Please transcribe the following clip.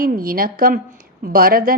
இணக்கம் பரதன்.